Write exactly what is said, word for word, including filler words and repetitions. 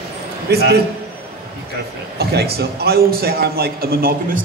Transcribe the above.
This, Uh, you go for it. Okay, so I will say I'm like a monogamous.